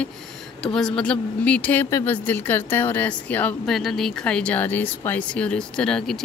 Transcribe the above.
तो बस मतलब मीठे पे बस दिल करता है और ऐसी अब है ना नहीं खाई जा रही स्पाइसी और इस तरह की।